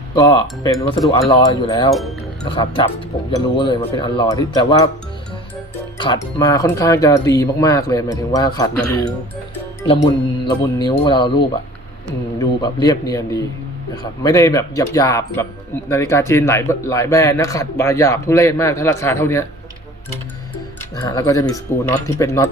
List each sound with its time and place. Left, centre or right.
0.2 s speech: centre
1.9 s speech: centre
2.4 s speech: centre
6.0 s speech: centre
12.4 s speech: centre
20.9 s speech: centre